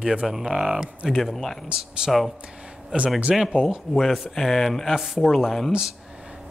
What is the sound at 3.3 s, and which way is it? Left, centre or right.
Speech, centre.